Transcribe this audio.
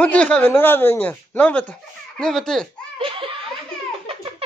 Ti kha ve na nga ve nge. Lang ve ta. Ni ve ti.